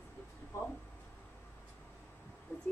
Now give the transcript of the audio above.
The people.